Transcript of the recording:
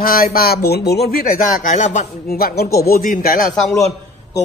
2, 3, 4, 4 con vít này ra cái là vặn con cổ bô zin cái là xong luôn. Cổ.